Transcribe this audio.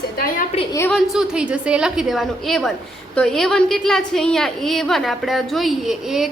તો અહીંયા આપણે A1 શું થઈ જશે એ લખી દેવાનું. A1, તો A1 કેટલા છે અહીંયા? A1 આપણે જોઈએ. એક.